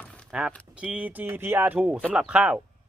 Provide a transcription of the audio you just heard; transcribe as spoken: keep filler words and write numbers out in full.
นะครับ พี จี พี อาร์ ทู สำหรับข้าว